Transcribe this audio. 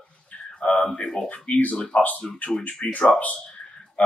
It will easily pass through 2-inch P-traps.